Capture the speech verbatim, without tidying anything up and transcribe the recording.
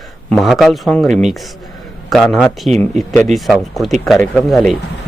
Mahakal song remix, Kanha theme इत्यादी सांस्कृतिक कार्यक्रम झाले.